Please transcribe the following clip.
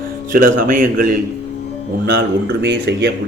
சில சமயங்களில் உன்னால் ஒன்றுமே செய்ய